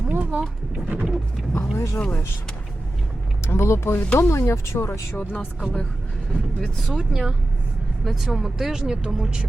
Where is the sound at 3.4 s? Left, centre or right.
Left.